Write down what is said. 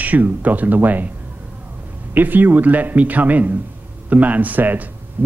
Shoe got in the way. "If you would let me come in," the man said.